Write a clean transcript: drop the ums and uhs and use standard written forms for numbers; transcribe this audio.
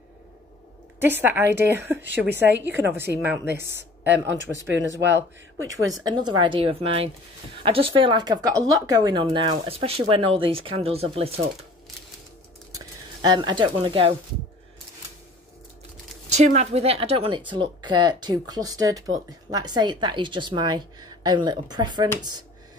Diss that idea, shall we say. You can obviously mount this onto a spoon as well, which was another idea of mine. I just feel like I've got a lot going on now, especially when all these candles have lit up. I don't want to go too mad with it. I don't want it to look too clustered, but like I say, that is just my own little preference.